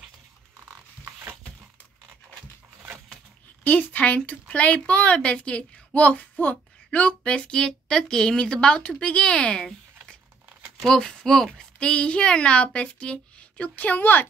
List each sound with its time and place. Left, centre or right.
3.6 s a woman's voice: left
10.9 s a woman's voice: centre; by 14.2 s left